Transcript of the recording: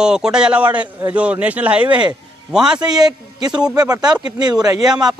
कोटा झालावाड़ जो national highway है वहाँ से ये किस रूट पे पड़ता है और कितनी दूर है, ये हम आपको।